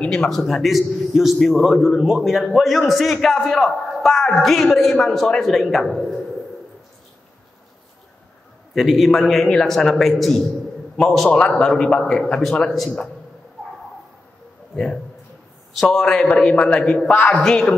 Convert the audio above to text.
Ini maksud hadis yusbihu rajulun mu'minan wa yumsi kafira. Pagi beriman, sore sudah ingkar. Jadi imannya ini laksana peci. Mau sholat baru dipakai, habis sholat disimpan. Ya. Sore beriman lagi, pagi kembali.